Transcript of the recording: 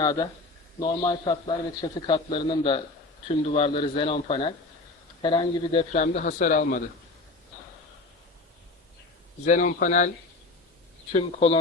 Binada normal katlar ve çatı katlarının da tüm duvarları xenon panel. Herhangi bir depremde hasar almadı. Xenon panel tüm kolon.